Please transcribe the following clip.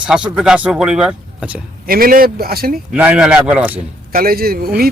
700 থেকে 800 পরিবার। আচ্ছা, এমএলএ আসেনি? না, এমএলএ একবারও আসেনি। তাহলে এই যে উনি।